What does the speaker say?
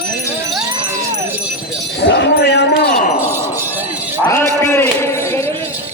సమయము ఆఖరి.